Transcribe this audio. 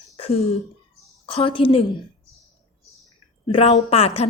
คือ ข้อที่ 1 เราปรารถ